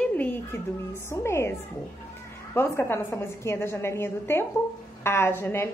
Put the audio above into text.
Líquido, isso mesmo. Vamos cantar nossa musiquinha da Janelinha do Tempo? A janelinha.